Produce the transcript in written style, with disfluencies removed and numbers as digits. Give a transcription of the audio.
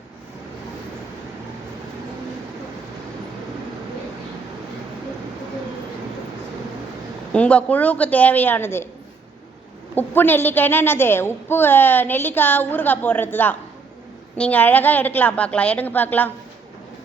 உங்கள் குழுவுக்கு தேவையானது உப்பு நெல்லிக்காய்னா என்னது? உப்பு நெல்லிக்காய் ஊறுகாய் போடுறது தான். நீங்கள் அழகாக எடுக்கலாம், பார்க்கலாம். எடுங்க பார்க்கலாம்.